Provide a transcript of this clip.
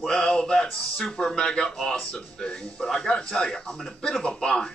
Well, that's super mega awesome, Bing, but I gotta tell you, I'm in a bit of a bind.